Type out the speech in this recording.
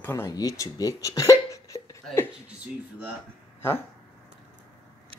Put on YouTube, bitch. I actually could sue you for that. Huh?